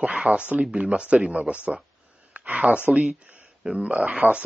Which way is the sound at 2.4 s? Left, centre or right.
Right.